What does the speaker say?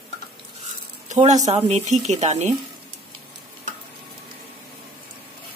थोड़ा सा मेथी के दाने।